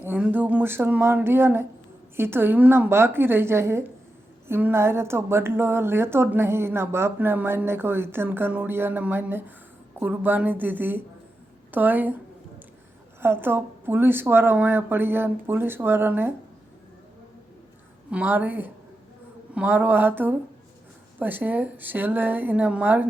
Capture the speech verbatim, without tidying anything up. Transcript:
હિન્દુ મુસલમાન રહ્યા ને એ તો એમના બાકી રહી જાય છે. એમના હારે તો બદલો લેતો જ નહીં. એના બાપને મારી નાખ્યો, હિતન કનોડિયાને મારીને કુરબાની દીધી, તોય આ તો પોલીસવાળા વાંહે પડી જાય ને પોલીસવાળાને મારી મારવા હાટુ પછી છેલ્લે એને મારી.